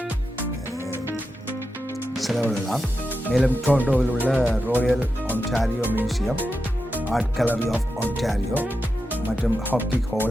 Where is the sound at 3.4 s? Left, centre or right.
Right.